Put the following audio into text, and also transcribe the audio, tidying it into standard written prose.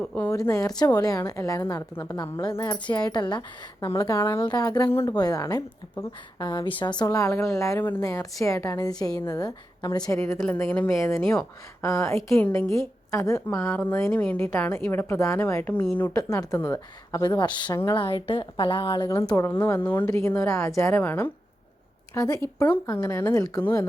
ഒരു നേർച്ച പോലെയാണ് എല്ലാവരും നടത്തുന്നത്. അപ്പം നമ്മൾ നേർച്ചയായിട്ടല്ല, നമ്മൾ കാണാനുള്ളൊരു ആഗ്രഹം കൊണ്ട് പോയതാണ്. അപ്പം വിശ്വാസമുള്ള ആളുകളെല്ലാവരും ഒരു നേർച്ചയായിട്ടാണ് ഇത് ചെയ്യുന്നത്. നമ്മുടെ ശരീരത്തിൽ എന്തെങ്കിലും വേദനയോ ഒക്കെ ഉണ്ടെങ്കിൽ അത് മാറുന്നതിന് വേണ്ടിയിട്ടാണ് ഇവിടെ പ്രധാനമായിട്ടും മീനൂട്ട് നടത്തുന്നത്. അപ്പോൾ ഇത് വർഷങ്ങളായിട്ട് പല ആളുകളും തുടർന്ന് വന്നുകൊണ്ടിരിക്കുന്ന ഒരു ആചാരമാണ്. അത് ഇപ്പോഴും അങ്ങനെ തന്നെ നിൽക്കുന്നു.